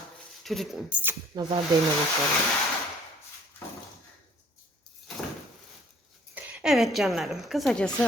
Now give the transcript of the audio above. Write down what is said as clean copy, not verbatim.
Çocuk nazar değmez inşallah. Evet canlarım. Kısacası.